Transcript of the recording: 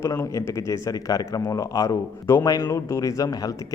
ఎంపిక చేశారు. ఈ కార్యక్రమంలో 6 డొమైన్లు టూరిజం, హెల్త్.